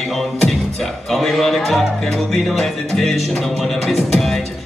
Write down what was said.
On TikTok, call me round the clock, there will be no hesitation. Don't wanna misguide you.